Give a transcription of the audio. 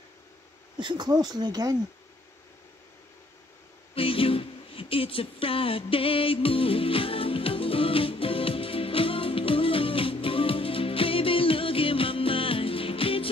Listen closely again. You, it's a Friday mood. Baby, look in my mind. It's